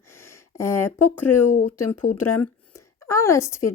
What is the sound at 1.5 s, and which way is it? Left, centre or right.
Speech, left.